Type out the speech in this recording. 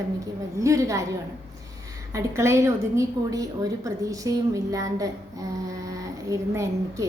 എനിക്ക് വലിയൊരു കാര്യമാണ്. അടുക്കളയിൽ ഒതുങ്ങിക്കൂടി ഒരു പ്രതീക്ഷയും ഇല്ലാണ്ട് ഇരുന്ന എനിക്ക്.